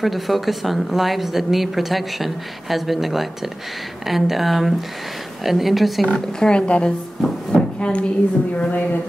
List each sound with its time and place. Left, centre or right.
0.0 s a woman's voice: centre
6.1 s a woman's voice: centre
7.5 s a sound: left
8.5 s speech: left